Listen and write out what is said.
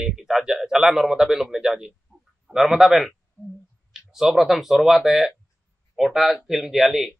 चला नर्मदा बेन उपने जाजी। नर्मदा बेन, સૌપ્રથમ શરૂઆત ઓટા ફિલ્મ જે આલી।